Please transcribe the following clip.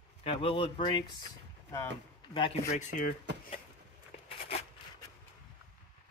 Got Wilwood brakes, vacuum brakes here.